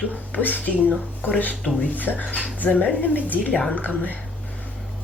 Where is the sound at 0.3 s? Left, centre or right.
Left.